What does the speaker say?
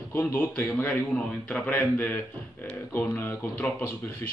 Condotte che magari uno intraprende con troppa superficialità.